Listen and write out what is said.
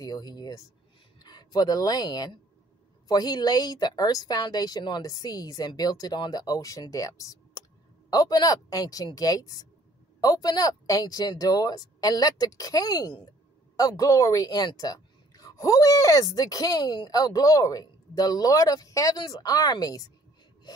He is. For the land, for he laid the earth's foundation on the seas and built it on the ocean depths. Open up, ancient gates. Open up, ancient doors, and let the King of glory enter. Who is the King of glory? The Lord of heaven's armies.